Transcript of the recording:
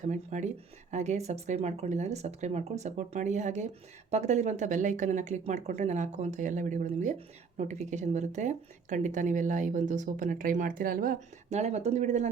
Comment ಮಾಡಿ. ಹಾಗೆ subscribe ಮಾಡ್ಕೊಂಡಿಲ್ಲ ಅಂದರೆ ಸಬ್ಸ್ಕ್ರೈಬ್ ಮಾಡ್ಕೊಂಡು ಸಪೋರ್ಟ್ ಮಾಡಿ. ಹಾಗೆ ಪಕ್ಕದಲ್ಲಿರುವಂಥ ಬೆಲ್ ಐಕನನ್ನು ಕ್ಲಿಕ್ ಮಾಡಿಕೊಂಡ್ರೆ ನಾನು ಹಾಕುವಂಥ ಎಲ್ಲ ವಿಡಿಯೋಗಳು ನಿಮಗೆ ನೋಟಿಫಿಕೇಷನ್ ಬರುತ್ತೆ. ಖಂಡಿತ ನೀವೆಲ್ಲ ಈ ಒಂದು ಸೋಪನ್ನು ಟ್ರೈ ಮಾಡ್ತೀರಾ ಅಲ್ವಾ? ನಾಳೆ ಮತ್ತೊಂದು ವಿಡಿಯೋದಲ್ಲಿ.